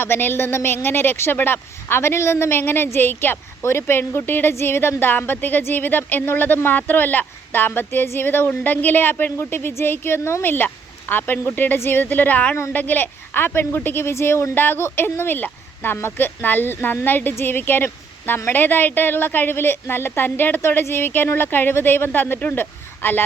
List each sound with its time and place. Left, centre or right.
0.0 s a woman's voice: left